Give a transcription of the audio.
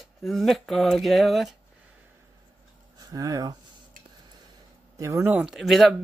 Den møkkagreia der. Ja. Det var noe annet.